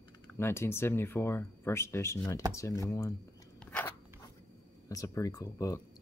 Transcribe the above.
1974, first edition, 1971. That's a pretty cool book.